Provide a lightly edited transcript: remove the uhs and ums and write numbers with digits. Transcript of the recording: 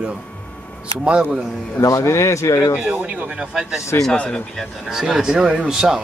Sumado con los de La matiné, sí, hay dos. Creo que lo único que nos falta es un asado de los Pilatos, nada más. Sí, tenemos que venir un sábado.